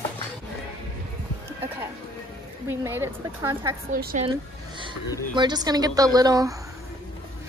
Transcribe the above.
Okay, we made it to the Contact Solution. We're just gonna get the little.